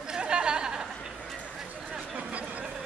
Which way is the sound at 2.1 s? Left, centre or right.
Right.